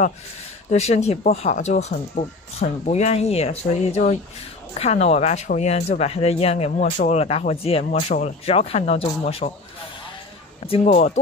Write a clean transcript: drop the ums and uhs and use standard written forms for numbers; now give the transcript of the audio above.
对身体不好，就很不愿意，所以就看到我爸抽烟，就把他的烟给没收了，打火机也没收了，只要看到就没收。经过我多。